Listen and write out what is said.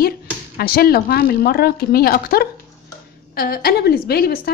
عشان لو هعمل مرة كمية أكتر. أنا بالنسبة لي بستعمل.